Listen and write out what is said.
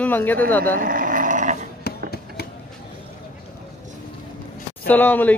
منگے تے زیادہ نیں۔ السلام۔